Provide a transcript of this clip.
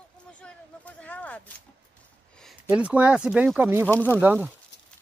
Com meu joelho, meu coisa ralado. Eles conhecem bem o caminho, vamos andando.